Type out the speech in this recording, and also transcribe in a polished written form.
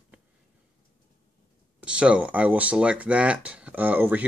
So I will select that over here.